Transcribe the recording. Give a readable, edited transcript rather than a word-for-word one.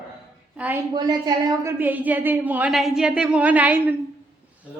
આઈને બોલે ચાલે વગર બેહી ગયા તે મોહન આવી ગયા તે મોહન આઈને.